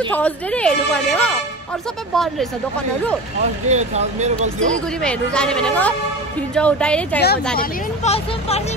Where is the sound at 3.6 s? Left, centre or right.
Right.